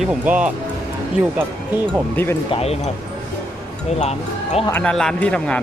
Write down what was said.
ที่ผมก็ อยู่กับพี่ผมที่เป็นไกด์นะครับ ในร้านอ๋ออันนั้นร้านพี่ทำงาน